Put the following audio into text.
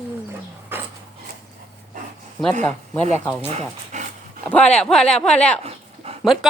หมดแล้ว หมดแล้ว ข้าวหมดแล้ว พอแล้ว พอแล้ว พอแล้ว หมด